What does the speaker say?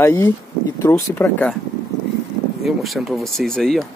Aí e trouxe pra cá. Eu mostrando pra vocês aí, ó.